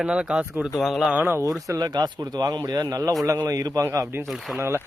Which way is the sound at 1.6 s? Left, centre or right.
Right.